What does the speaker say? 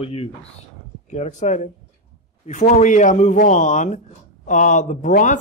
Use. Get excited. Before we move on, the Bronson.